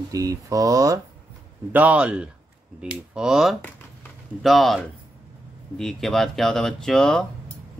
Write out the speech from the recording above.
D for doll, D for doll. D के बाद क्या होता है बच्चों?